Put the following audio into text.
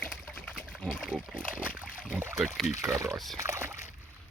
Оп-оп-оп. От такий карась.